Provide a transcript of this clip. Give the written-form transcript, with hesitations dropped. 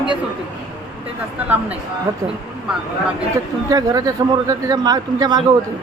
मागेच होते, कुठे जास्त लांब नाही. बिलकुल मागे. अच्छा, तुमच्या घराच्या समोर होतं, तुमच्या मागं होते.